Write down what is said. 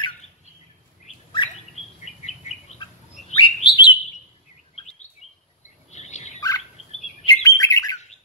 (no speech)